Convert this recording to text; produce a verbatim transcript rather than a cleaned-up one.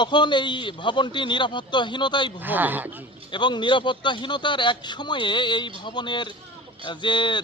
তখন এই ভবনটি নিরাপত্তাহীনতায় ভোগে এবং নিরাপত্তাহীনতার এক সময়ে এই ভবনের যে।